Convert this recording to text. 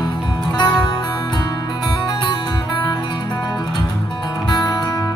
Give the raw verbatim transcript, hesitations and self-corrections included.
(no speech)